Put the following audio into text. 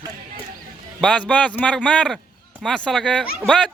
বাস বাস, মার মার মার শালাকে, বাস।